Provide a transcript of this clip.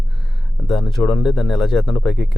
దాన్ని చూడండి, దాన్ని ఎలా చేస్తున్నాడో పైకి.